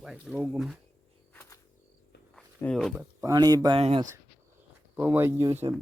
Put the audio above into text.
ભાઈ વ્લોગમાં. જો ભાઈ, પાણી ભાઈ અહીંયા પવાઈ ગયું છે.